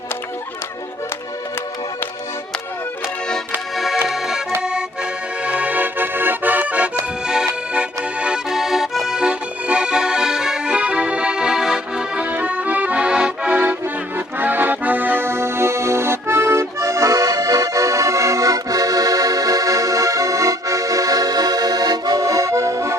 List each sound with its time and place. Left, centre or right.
4.1 s accordion: centre
5.4 s accordion: right
8.4 s accordion: centre
12.2 s accordion: right
13.6 s accordion: right